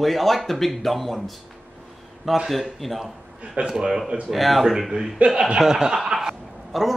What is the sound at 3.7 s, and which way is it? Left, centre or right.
Speech, centre.